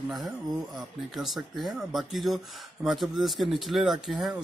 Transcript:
है वो आपने कर सकते हैं। बाकी जो हिमाचल प्रदेश के निचले इलाके हैं।